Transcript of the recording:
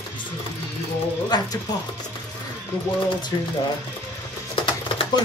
So evil Electrobox, the world tonight.